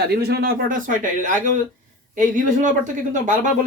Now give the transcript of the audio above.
Relational operator ছয়টা। এর আগেও এই রিলেশনাল অপারেটরকে কিন্তু বারবার বলে।